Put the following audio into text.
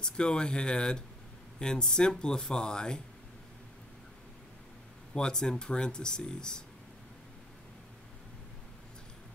Let's go ahead and simplify what's in parentheses.